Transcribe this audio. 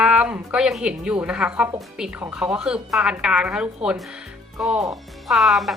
ำก็ยังเห็นอยู่นะคะ ความปกปิดของเขาก็คือปานกลางนะคะทุกคน ก็ความแบบ